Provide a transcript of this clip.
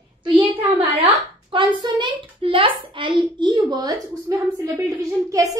तो ये था हमारा consonant plus LE words, उसमें हम सिलेबल डिवीजन कैसे